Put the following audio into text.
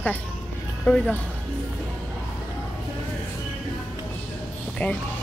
Okay, here we go. Okay.